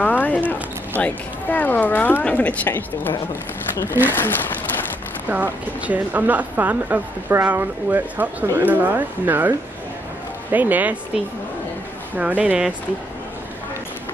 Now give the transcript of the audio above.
They're not, like, they're alright. I'm not going to change the world. Dark kitchen. I'm not a fan of the brown worktops, I'm not gonna lie. No. They nasty. No, they nasty.